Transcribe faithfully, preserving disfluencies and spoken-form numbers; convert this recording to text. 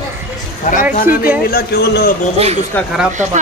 खराब खाना नहीं मिला, केवल मोमोज उसका खराब था।